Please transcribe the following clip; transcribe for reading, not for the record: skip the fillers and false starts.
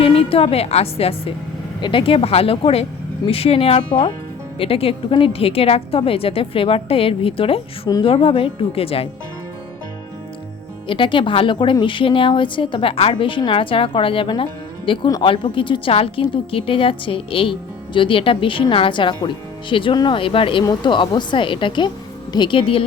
নিতে হবে আস্তে আস্তে। এটাকে ভালো করে মিশিয়ে নেওয়ার পর এটাকে একটুখানি ঢেকে রাখতে হবে যাতে ফ্লেভারটা এর ভিতরে সুন্দরভাবে ঢুকে যায়। এটাকে ভালো করে মিশিয়ে নেওয়া হয়েছে, তবে আর বেশি নাড়াচাড়া করা যাবে না। দেখুন অল্প কিছু চাল কিন্তু কেটে যাচ্ছে এই যদি এটা বেশি নাড়াচাড়া করি, সেজন্য এবার এমতো অবস্থায় এটাকে ঢেকে দিলাম।